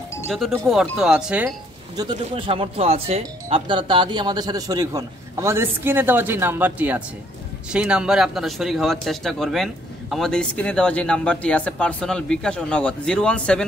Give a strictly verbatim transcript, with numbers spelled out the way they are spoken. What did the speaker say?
যতটুকু অর্থ আছে, যতটুকু সামর্থ্য আছে, আপনারা তা দিয়ে আমাদের সাথে শরিক হন। আমাদের স্ক্রিনে দেওয়া যে নাম্বারটি আছে সেই নাম্বারে আপনারা শরিক হওয়ার চেষ্টা করবেন। আমাদের স্ক্রিনে দেওয়া যে নাম্বারটি আছে পার্সোনাল বিকাশ ও নগদ zero one seven.